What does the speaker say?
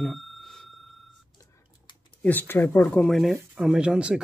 इस ट्राइपॉड को मैंने अमेजॉन से।